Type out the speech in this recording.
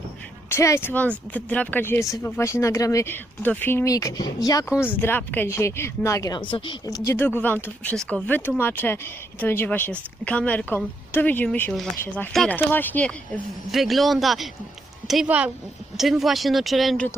Cześć, to wam zdrapka. Dzisiaj sobie właśnie nagramy do filmik, jaką zdrapkę dzisiaj nagram. Co, niedługo wam to wszystko wytłumaczę i to będzie właśnie z kamerką. To widzimy się już właśnie za chwilę. Tak to właśnie wygląda. Tym właśnie no challenge'u to.